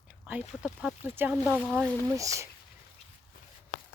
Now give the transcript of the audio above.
Ay burada patlıcan da varmış.